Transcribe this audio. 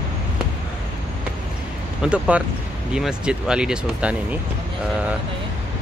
Untuk part di Masjid Valide Sultan ini,